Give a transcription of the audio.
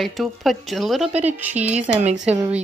I do put a little bit of cheese and makes it very